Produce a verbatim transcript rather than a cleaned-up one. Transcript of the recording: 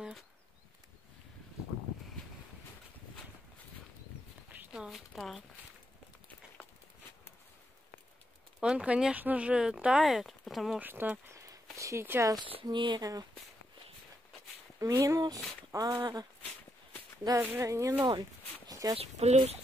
Так что так. Он, конечно же, тает, потому что сейчас не минус, а даже не ноль. Сейчас плюс.